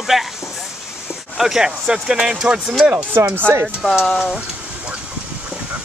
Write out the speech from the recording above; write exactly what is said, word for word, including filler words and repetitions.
Back. Okay, so it's gonna aim towards the middle, so I'm safe. Hardball.